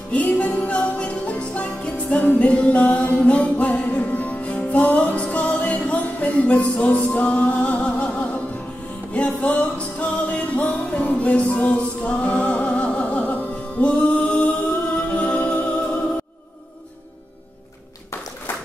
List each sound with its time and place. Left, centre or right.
0.1 s music: left